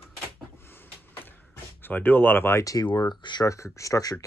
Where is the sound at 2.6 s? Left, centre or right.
Left.